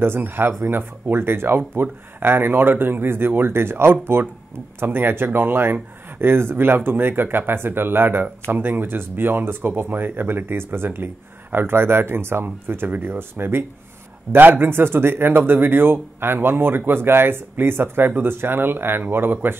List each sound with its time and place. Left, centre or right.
0.0 s speech: right